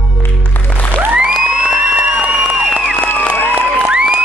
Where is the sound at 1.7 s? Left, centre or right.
Right.